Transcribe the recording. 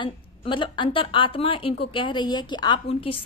मतलब अंतरात्मा इनको कह रही है कि आप उनकी।